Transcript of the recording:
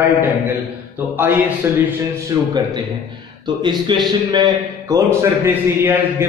Right angle. तो आइए solution शुरू करते हैं। तो इस क्वेश्चन में curved surface area is